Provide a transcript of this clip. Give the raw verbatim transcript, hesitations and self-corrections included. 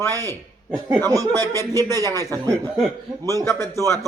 อยเอามึงไปเป็นทิพย์ได้ยังไงสันมึง มึงก็เป็นตัว